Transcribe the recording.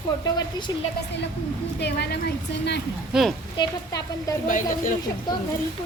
फोटोवरती शिल्लक असलेलं कुंकू देवाला व्हायचं नाही. ते फक्त आपण दररोज जाऊन देऊ शकतो घरी.